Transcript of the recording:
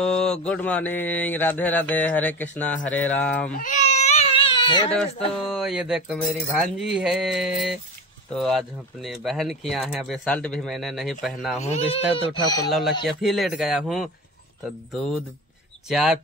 Good morning, Radhe Radhe, Hare Krishna Hare Ram. हे दोस्तों, ये देखो मेरी भांजी है। तो आज हम अपने बहन के यहाँ हैं। अभी शर्ट भी मैंने नहीं पहना हूँ, बिस्तर तो उठा कुल्ला उल्ला किया, फिर लेट गया हूँ। तो दूध चाय।